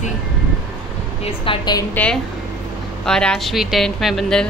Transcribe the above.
ये इसका टेंट है और आशवी टेंट में अंदर।